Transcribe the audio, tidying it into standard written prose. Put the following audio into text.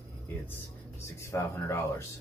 It's $6,500.